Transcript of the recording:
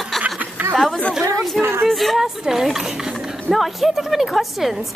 That was a little too enthusiastic. No, I can't think of any questions.